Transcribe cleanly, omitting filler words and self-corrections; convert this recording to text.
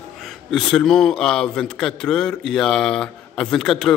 Seulement à 24 heures, il y a à 24 heures.